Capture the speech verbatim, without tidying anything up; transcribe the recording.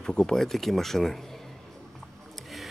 Покупают такие машины.